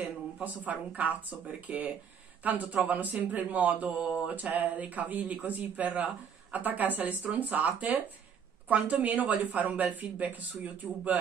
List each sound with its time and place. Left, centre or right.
0.0 s speech: right
1.7 s speech: right
2.4 s speech: right